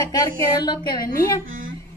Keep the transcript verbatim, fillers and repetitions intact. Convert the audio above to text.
Sacar qué es lo que venía.